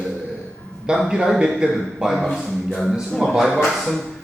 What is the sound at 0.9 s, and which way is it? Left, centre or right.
Speech, centre.